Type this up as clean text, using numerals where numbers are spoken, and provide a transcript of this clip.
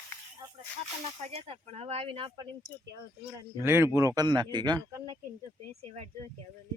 આપણે ખાતર નાખવા જતા, પણ હવે આવીને આપણને એમ થયું કે હવે ધોરણ લીણ પૂરો કરી નાખી કા. કરી નાખીને જો ભેંસે વાટ જોઈ કે હવે.